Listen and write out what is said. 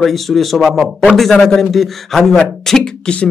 र ईश्वरीय स्वभावमा बढ्दै जानका निम्ति हामीमा ठिक किसिम।